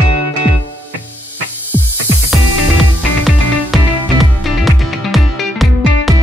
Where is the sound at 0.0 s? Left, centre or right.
Right.